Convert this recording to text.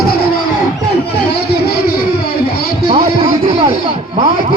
மாட்டு.